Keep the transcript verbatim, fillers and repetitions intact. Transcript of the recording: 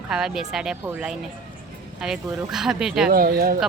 ખાવા બેસાડ્યા ફોલાઈને, હવે ગોરો ખાવા બેઠા.